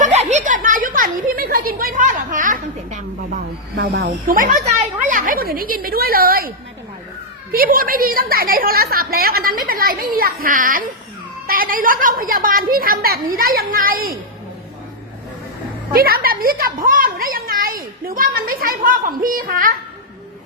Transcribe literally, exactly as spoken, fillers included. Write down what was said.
ตั้งแต่พี่เกิดมาอายุป่านนี้พี่ไม่เคยกินกล้วยทอดเหรอคะ ไม่ต้องเสียงดังเบาๆเบา หนูไม่เข้าใจหนูอยากให้คนอื่นได้ยินไปด้วยเลย ๆไม่เป็นไรลูก พี่พูดไม่ดีตั้งแต่ในโทรศัพท์แล้ว อันนั้นไม่เป็นไรไม่มีหลักฐาน แต่ในรถโรงพยาบาลพี่ทำแบบนี้ได้ยังไง พี่ทำแบบนี้กับพ่อหนูได้ยังไง หรือว่ามันไม่ใช่พ่อของพี่คะ